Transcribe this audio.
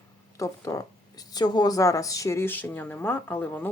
Тобто цього зараз ще рішення нема, але воно.